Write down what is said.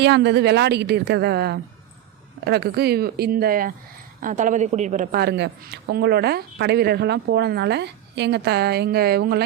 அந்த இது விளையாடிக்கிட்டு இருக்கிறத ரக்குக்கு இந்த தளபதி கூட்டிகிட்டு போகிற பாருங்கள், உங்களோட படை வீரர்கள்லாம் போனதுனால எங்கள் இவங்கெல்லாம்.